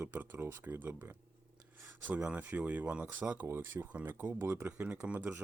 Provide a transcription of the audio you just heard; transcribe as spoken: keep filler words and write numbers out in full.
Допетровської доби. Слов'янофіли Іван Аксаков, Олексій Хом'яков були прихильниками держави.